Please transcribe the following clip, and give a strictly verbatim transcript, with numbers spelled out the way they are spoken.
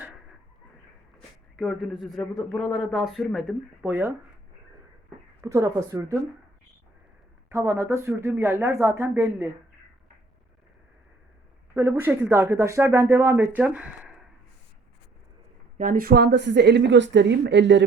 Gördüğünüz üzere buralara daha sürmedim boya. Bu tarafa sürdüm. Tavana da sürdüğüm yerler zaten belli. Böyle bu şekilde arkadaşlar, ben devam edeceğim. Yani şu anda size elimi göstereyim. Ellerimi.